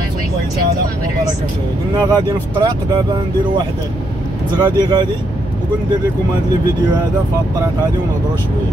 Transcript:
الله تعالى وبركاته. قلنا غاديين في الطريق، دابا نديروا واحد كنت غادي وقلت ندير لكم هذا الفيديو هذا في الطريق هذه ونهضروا شوية.